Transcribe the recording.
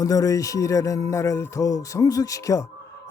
오늘의 시련은 나를 더욱 성숙시켜.